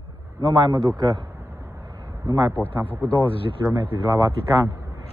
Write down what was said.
Nu mai mă duc, că nu mai pot. Am făcut 20 de kilometri de la Vatican.